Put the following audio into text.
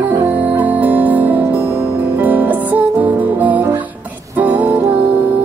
웃었는데 그대로.